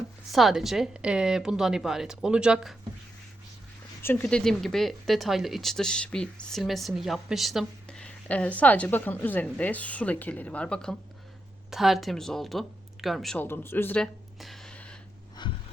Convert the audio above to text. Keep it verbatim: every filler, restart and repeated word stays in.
Sadece e, bundan ibaret olacak. Çünkü dediğim gibi detaylı iç dış bir silmesini yapmıştım. E, sadece bakın üzerinde su lekeleri var. Bakın tertemiz oldu. Görmüş olduğunuz üzere.